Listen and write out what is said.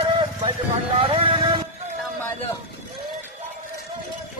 Tambah.